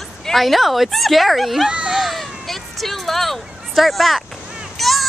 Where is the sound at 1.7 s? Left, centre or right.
Right.